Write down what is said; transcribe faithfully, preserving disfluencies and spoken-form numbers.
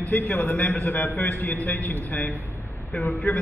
Particular, the members of our first year teaching team who have driven